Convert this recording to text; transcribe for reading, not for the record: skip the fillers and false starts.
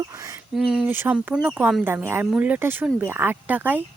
সম্পূর্ণ কম দামে। আর মূল্যটা শুনবে 8 টাকায়।